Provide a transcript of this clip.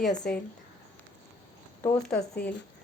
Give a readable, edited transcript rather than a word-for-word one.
असेल, टोस्ट असतील.